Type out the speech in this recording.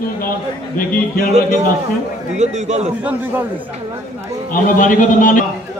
দেখি খেয়াল রাখি গাছকে। আমরা বাড়ি কথা না।